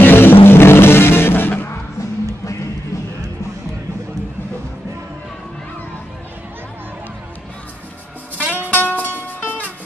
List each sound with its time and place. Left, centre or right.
0.0 s music: left
8.4 s music: right
8.7 s music: left